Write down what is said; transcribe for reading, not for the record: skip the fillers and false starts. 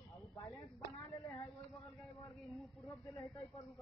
आ उ बैलेंस बना लेले है, ओहि बगल के एहि बगल के मुंह पुरब देले है तै पर।